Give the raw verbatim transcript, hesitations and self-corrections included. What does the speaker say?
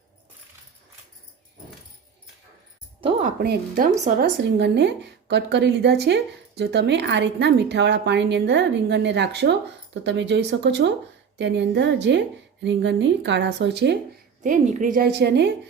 તો આપણે એકદમ સરસ રીંગણને કટ કરી લીધા છે. જો તમે આ રીતના મીઠાવાળા પાણીની અંદર રીંગણને રાખશો તો તમે જોઈ શકો છો, તેની અંદર જે રીંગણની કાળાશ હોય છે તે નીકળી જાય છે અને